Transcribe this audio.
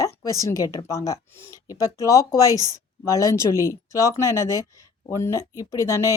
Question கேட்டிருப்பாங்க. இப்போ clock wise வலஞ்சுழி. கிளாக்னா என்னது? ஒன்று இப்படி தானே.